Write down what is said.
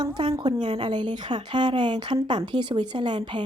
ต้องจ้างคนงานอะไรเลยค่ะ ค่าแรงขั้นต่ำที่สวิตเซอร์แลนด์แพง